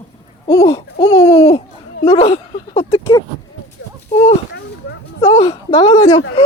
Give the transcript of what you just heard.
어머, 어머, 어머, 어머. 노라, 어떡해. 어머, 싸워, 날아다녀.